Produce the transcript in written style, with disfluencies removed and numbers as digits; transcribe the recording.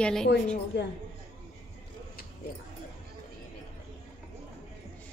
कोई नहीं, हो गया।